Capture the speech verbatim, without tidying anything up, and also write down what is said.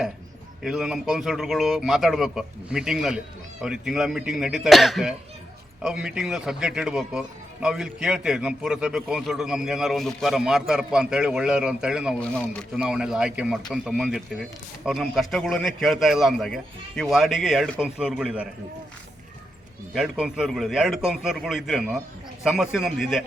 ಇಲ್ಲ, ನಮ್ಮ ಕೌನ್ಸಿಲರ್ಗಳು ಮಾತಾಡಬೇಕು ಮೀಟಿಂಗ್ನಲ್ಲಿ. ಅವ್ರಿಗೆ ತಿಂಗಳ ಮೀಟಿಂಗ್ ನಡೀತಾ ಇರುತ್ತೆ. ಅವು ಮೀಟಿಂಗ್ನಲ್ಲಿ ಸಬ್ಜೆಕ್ಟ್ ಇಡಬೇಕು. ನಾವು ಇಲ್ಲಿ ಕೇಳ್ತೇವೆ, ನಮ್ಮ ಪುರಸಭೆ ಕೌನ್ಸಿಲರು ನಮ್ಗೆ ಏನಾರು ಒಂದು ಉಪಕಾರ ಮಾಡ್ತಾರಪ್ಪ ಅಂತೇಳಿ, ಒಳ್ಳೆಯವರು ಅಂತೇಳಿ ನಾವು ಏನೋ ಒಂದು ಚುನಾವಣೆಯಲ್ಲಿ ಆಯ್ಕೆ ಮಾಡ್ಕೊಂಡು ತೊಗೊಂಬಂದಿರ್ತೀವಿ. ಅವ್ರು ನಮ್ಮ ಕಷ್ಟಗಳನ್ನೇ ಕೇಳ್ತಾ ಇಲ್ಲ ಅಂದಾಗೆ ಈ ವಾರ್ಡಿಗೆ ಎರಡು ಕೌನ್ಸಿಲರ್ಗಳಿದ್ದಾರೆ. ಎರಡು ಕೌನ್ಸಿಲರ್ಗಳಿದೆ. ಎರಡು ಕೌನ್ಸಿಲರ್ಗಳು ಇದ್ರೇನು ಸಮಸ್ಯೆ ನಮ್ದು ಇದೆ.